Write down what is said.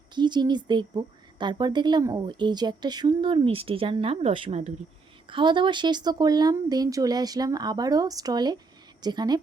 কী জিনিস দেখব। তারপর দেখলাম ও এই যে একটা সুন্দর মিষ্টি যার নাম রসমাধুরী। খাওয়া দাওয়া শেষ তো করলাম, দেন চলে আসলাম আবারও স্টলে, যেখানে।